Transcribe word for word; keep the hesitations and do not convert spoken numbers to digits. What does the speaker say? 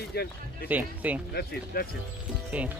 Sí, sí. That's it, that's it. Sí.